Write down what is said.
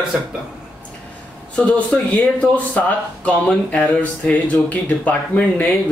सकता हूँ। सो दोस्तों, ये तो 7 कॉमन एरर्स थे जो कि डिपार्टमेंट ने।